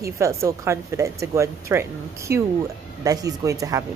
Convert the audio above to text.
He felt so confident to go and threaten Q that he's going to have him.